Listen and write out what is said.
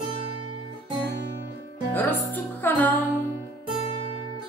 Rozcuchaná.